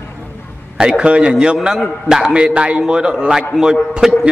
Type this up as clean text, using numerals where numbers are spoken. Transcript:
ហើយឃើញញឹមហ្នឹង ដាក់មេដៃមួយទៅ ឡាច់មួយភិច។